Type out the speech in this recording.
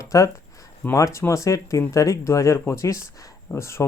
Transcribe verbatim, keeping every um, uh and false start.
অর্থাৎ মার্চ মাসের তিন তারিখ দু হাজার পঁচিশ।